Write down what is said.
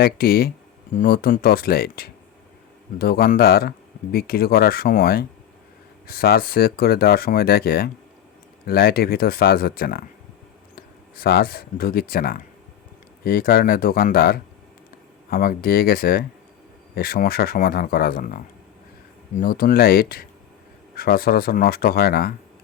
একটি নতুন torch light দোকানদার বিক্রি করার সময় চার্জ চেক করে দেওয়ার সময় দেখে লাইটের ভিতর চার্জ হচ্ছে না, চার্জ ঢুকিচ্ছে না। এই কারণে দোকানদার আমাকে দিয়ে গেছে এই সমস্যার সমাধান করার জন্য। নতুন লাইট সচরাচর নষ্ট হয় না।